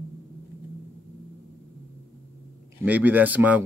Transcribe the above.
Maybe that's my